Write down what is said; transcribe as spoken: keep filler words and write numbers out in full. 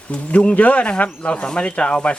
ยุงเยอะนะครับ เราสามารถที่จะเอาใบ